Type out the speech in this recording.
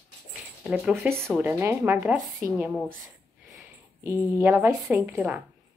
Ela é professora, né? Uma gracinha, moça. E ela vai sempre lá.